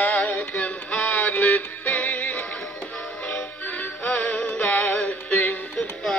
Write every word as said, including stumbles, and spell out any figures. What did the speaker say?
I can hardly speak, and I seem to find.